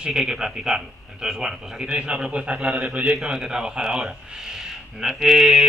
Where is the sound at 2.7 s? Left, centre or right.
Right.